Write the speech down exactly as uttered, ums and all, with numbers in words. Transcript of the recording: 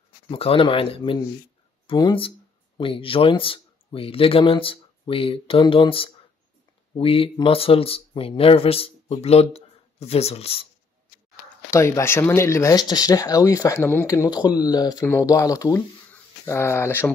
مكونة معانا من bones و joints و ligaments و tendons و muscles و nerves و blood vessels. طيب، عشان ما نقلبهاش تشريح قوي، فإحنا ممكن ندخل في الموضوع على طول علشان.